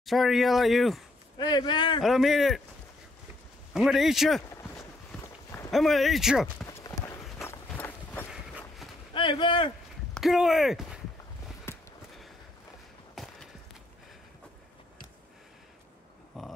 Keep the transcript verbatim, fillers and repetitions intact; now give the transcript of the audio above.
Sorry to yell at you. Hey, bear! I don't mean it. I'm gonna eat you. I'm gonna eat you. Hey, bear! Get away!